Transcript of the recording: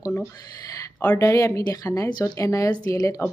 কোনো অৰ্ডাৰেই আমি দেখা নাই, য'ত NIOS D.El.Ed.